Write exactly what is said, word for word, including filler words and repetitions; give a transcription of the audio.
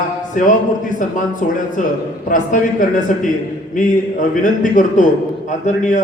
सेवापूर्ती सन्मान सोहळ्याचं प्रास्ताविक करण्यासाठी मी अ, विनंती करतो आदरणीय.